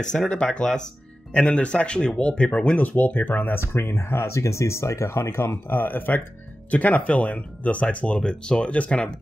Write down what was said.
I center the backglass, and then there's actually a wallpaper, a Windows wallpaper on that screen. As you can see, it's like a honeycomb effect to kind of fill in the sides a little bit. So it just kind of